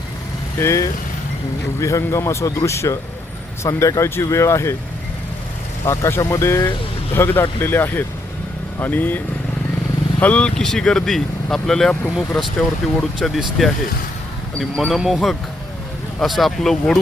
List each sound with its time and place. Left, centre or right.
0.6 s speech: left
5.8 s speech: left; by 17.0 s centre